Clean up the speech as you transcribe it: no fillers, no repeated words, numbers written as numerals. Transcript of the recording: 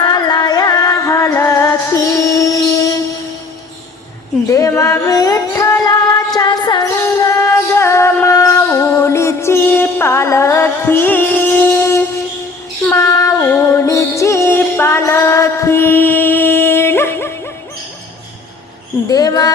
आलाया हलखी. देवा विठ्ठलाच्या संग ग माऊलीची पालखी, माऊलीची पालखी. देवा.